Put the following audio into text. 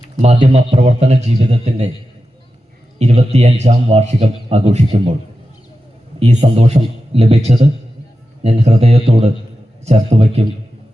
മാധ്യമ പ്രവർത്തന ജീവിതത്തിന്റെ 25-ാം വാർഷികം ആഘോഷിക്കുമ്പോൾ ഈ സന്തോഷം ലഭിച്ചത് ഞാൻ ഹൃദയത്തോട് ചേർത്ത് വയ്ക്കും.